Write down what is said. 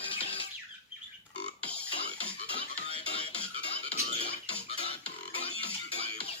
(no speech)